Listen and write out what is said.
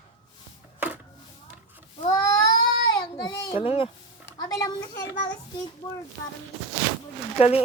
Uy, ang galing. Galing ah. Kabila mo na siya mga skateboard. Parang may skateboard. Galing.